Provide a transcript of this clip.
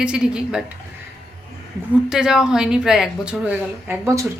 গেছি ঠিকই, বাট ঘুরতে যাওয়া হয়নি প্রায় এক বছর হয়ে গেল। এক বছর।